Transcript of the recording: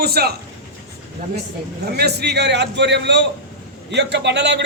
రమ్యశ్రీ గారి ఆధ్వర్యంలో ఈ యొక్క బండలాగుడి.